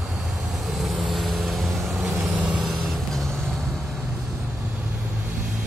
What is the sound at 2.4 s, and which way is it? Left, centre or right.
Vehicle, right.